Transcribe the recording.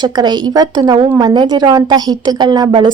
ವೀಕ್ಷಕರೇ, ಇವತ್ತು ನಾವು ಮನೇಲಿರುವಂಥ ಹಿಟ್ಟುಗಳನ್ನ.